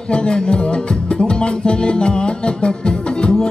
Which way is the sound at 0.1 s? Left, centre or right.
Left.